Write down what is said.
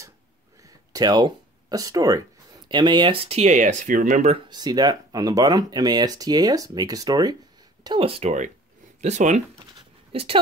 Tell a story. Mastas, if you remember, see that on the bottom? Mastas, make a story, tell a story. This one is Tell.